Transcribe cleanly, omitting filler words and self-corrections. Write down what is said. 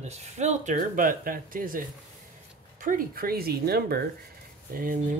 This filter, but that is a pretty crazy number. And